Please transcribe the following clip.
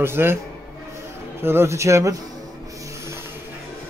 There. Say hello to Chairman.